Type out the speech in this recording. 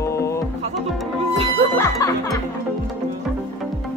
가사도 모르면서.